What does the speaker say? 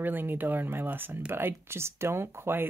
Really need to learn my lesson, but I just don't quite